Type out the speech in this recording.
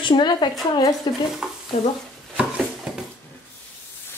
Tu me donnes la facture, Aria, s'il te plaît, d'abord.